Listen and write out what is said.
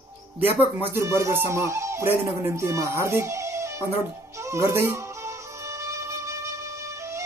व्यापक मजदुर वर्गसम्म पुर्याइदिनको निम्ति म हार्दिक अनुरोध गर्दै।